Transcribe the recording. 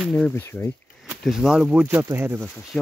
Nervous, right? There's a lot of woods up ahead of us. I'll show.